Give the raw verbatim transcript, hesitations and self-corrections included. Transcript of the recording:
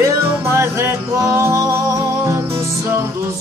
Eu mais recordo são dos